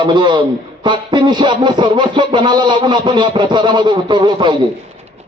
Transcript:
म्हणजे ताकदीनिशी आपलं सर्वस्व पणाला लागून आपण या प्रचारामध्ये उतरलो पाहिजे.